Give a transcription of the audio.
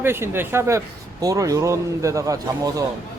샤벳인데 샤벳 볼을 요런 데다가 잠워서.